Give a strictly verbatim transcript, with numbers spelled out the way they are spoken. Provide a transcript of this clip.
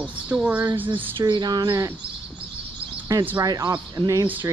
Stores, the street on it. It's right off Main Street.